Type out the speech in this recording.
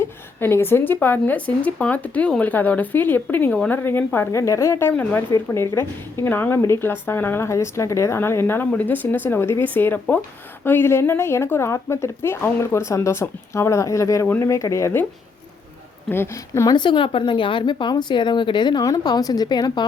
நீங்கள் செஞ்சு பாருங்கள். செஞ்சு பார்த்துட்டு உங்களுக்கு அதோட ஃபீல் எப்படி நீங்கள் உணர்றீங்கன்னு பாருங்கள். நிறைய டைம் நான் அந்த மாதிரி ஃபீல் பண்ணியிருக்கிறேன். இங்கே நாங்கள் மிடில் கிளாஸ் தாங்க, நாங்களாம் ஹையஸ்ட்லாம் கிடையாது. அதனால் என்னால் முடிஞ்ச சின்ன சின்ன உதவியை செய்கிறப்போ இதில் என்னென்னா எனக்கு ஒரு ஆத்ம திருப்தி, அவங்களுக்கு ஒரு சந்தோஷம், அவ்வளோதான். இதில் வேறு ஒன்றுமே கிடையாது. மனுஷங்களாக பிறந்தவங்க யாருமே பாவம் செய்யாதவங்க கிடையாது. நானும் பாவம் செஞ்சிருப்பேன். ஏன்னா